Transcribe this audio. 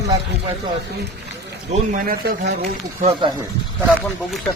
लाख रुपयाचा असून 2 महिन्यातच हा रोड उखळत आहे. तर आपण बघू शकता.